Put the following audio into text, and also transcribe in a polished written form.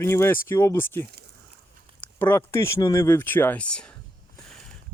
Чернівецькій області практично не вивчається.